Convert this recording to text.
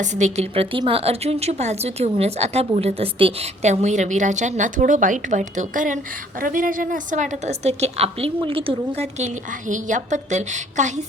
असं देखील प्रतिमा अर्जुनची बाजू घेऊनच आता बोलत असते. त्यामुळे रविराजांना थोडं वाईट वाटतं, कारण रविराजांना असं वाटत असतं की आपली मुलगी तुरुंगात गेली आहे याबद्दल काही.